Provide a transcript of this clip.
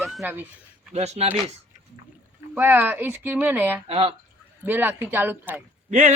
10ના 20. 10ના 20. પણ એ સ્કીમ હે ને, 2 લાખ થી ચાલુ જ થાય. 2.